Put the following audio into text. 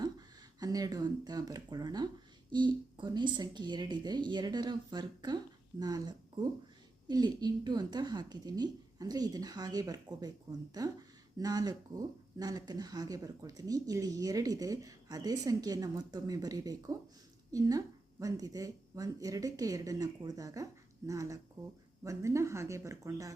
12 ಅಂತ ಬರ್ಕೊಳ್ಳೋಣ. ಈ ಕೊನೆ ಸಂಖ್ಯೆ ಎರಡಿದೆ, ಎರಡರ ವರ್ಗ ನಾಲ್ಕು. ಇಲ್ಲಿ ಇಂಟು ಅಂತ ಹಾಕಿದ್ದೀನಿ, ಅಂದರೆ ಇದನ್ನು ಹಾಗೆ ಬರ್ಕೋಬೇಕು ಅಂತ. ನಾಲ್ಕು, ನಾಲ್ಕನ್ನು ಹಾಗೆ ಬರ್ಕೊಳ್ತೀನಿ. ಇಲ್ಲಿ ಎರಡಿದೆ, ಅದೇ ಸಂಖ್ಯೆಯನ್ನು ಮತ್ತೊಮ್ಮೆ ಬರೀಬೇಕು. ಇನ್ನು ಒಂದಿದೆ, ಒಂದು ಎರಡಕ್ಕೆ ಎರಡನ್ನು ಕೂಡಿದಾಗ ನಾಲ್ಕು, ಒಂದನ್ನು ಹಾಗೆ ಬರ್ಕೊಂಡಾಗ.